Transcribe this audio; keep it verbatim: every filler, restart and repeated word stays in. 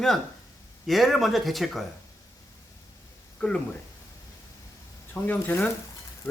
얘를 먼저 데칠 거예요. 끓는 물에. 청경채는.